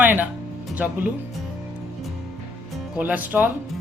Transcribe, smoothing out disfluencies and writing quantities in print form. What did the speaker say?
జబ్బులు కొలెస్ట్రాల్.